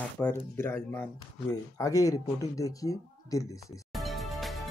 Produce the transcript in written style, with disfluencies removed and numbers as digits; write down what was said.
पर विराजमान हुए। आगे रिपोर्टिंग देखिए दिल्ली से।